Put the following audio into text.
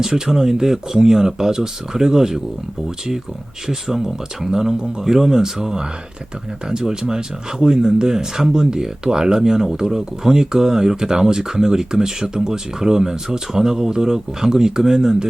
7,000원인데 공이 하나 빠졌어. 그래가지고 뭐지 이거, 실수한 건가 장난한 건가 이러면서 아 됐다 그냥 딴지 걸지 말자 하고 있는데 3분 뒤에 또 알람이 하나 오더라고. 보니까 이렇게 나머지 금액을 입금해 주셨던 거지. 그러면서 전화가 오더라고. 방금 입금했는데.